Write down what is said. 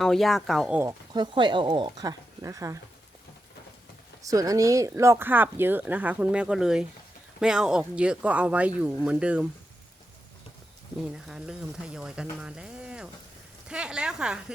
เอาหญ้าเก่าออก ค่อยๆเอาออกค่ะนะคะ ส่วนอันนี้ลอกคราบเยอะนะคะ คุณแม่ก็เลย ไม่เอาออกเยอะก็เอาไว้อยู่เหมือนเดิม นี่นะคะ เริ่มทยอยกันมาแล้ว แทะแล้วค่ะ